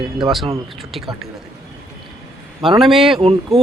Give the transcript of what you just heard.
இந்த வசனம் நமக்கு சுட்டி காட்டுகிறது. மரணமே உன் கூ.